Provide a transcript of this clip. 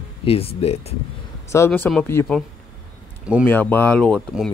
his death. So as mi seh, my people, Mommy a bawl out, Mommy